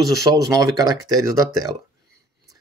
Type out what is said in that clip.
Uso só os 9 caracteres da tela.